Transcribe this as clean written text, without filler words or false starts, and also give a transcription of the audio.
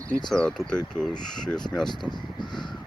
A tutaj to już jest miasto.